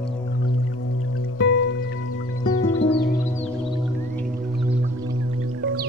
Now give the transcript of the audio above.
(no speech)